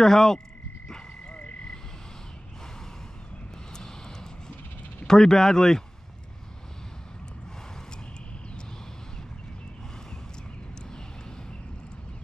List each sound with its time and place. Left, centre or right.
0.0 s speech: centre
0.8 s frog: centre
3.7 s vehicle: centre
5.0 s speech: centre